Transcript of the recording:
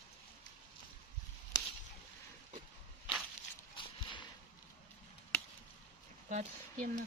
Pattiam na.